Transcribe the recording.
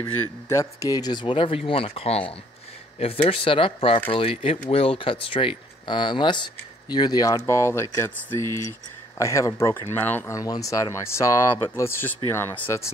Depth gauges, whatever you want to call them. If they're set up properly, it will cut straight. Unless you're the oddball that gets the, I have a broken mount on one side of my saw, but let's just be honest, that's